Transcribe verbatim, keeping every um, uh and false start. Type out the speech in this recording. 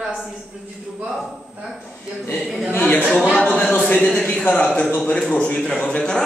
Раз її відрубав, так? Як Е, Ні, якщо вона буде носити такий характер, то, перепрошую, треба вже карати.